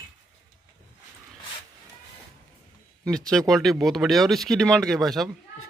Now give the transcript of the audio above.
नीचे क्वालिटी बहुत बढ़िया। और इसकी डिमांड क्या है भाई साहब?